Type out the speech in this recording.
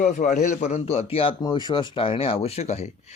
वाढेल, परंतु अति आत्मविश्वास टाळणे आवश्यक आहे.